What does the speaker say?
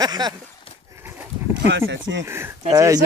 Ah, ça tient. Ça tient.